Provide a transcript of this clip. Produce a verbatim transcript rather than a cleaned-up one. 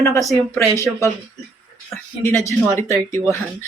Na kasi yung presyo pag hindi na January thirty-one.